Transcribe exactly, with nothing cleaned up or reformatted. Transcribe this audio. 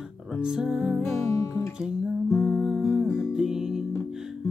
Rasa yang kucing mati.